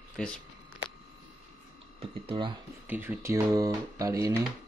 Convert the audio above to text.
Guys, begitulah video kali ini.